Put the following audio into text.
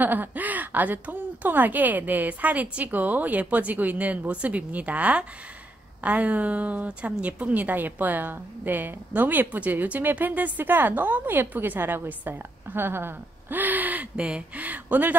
아주 통통하게, 네, 살이 찌고 예뻐지고 있는 모습입니다. 아유, 참 예쁩니다. 예뻐요. 네, 너무 예쁘죠? 요즘에 펜댄스가 너무 예쁘게 자라고 있어요. 네, 오늘도.